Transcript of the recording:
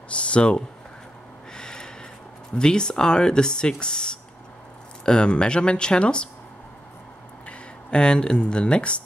So these are the 6 measurement channels, and in the next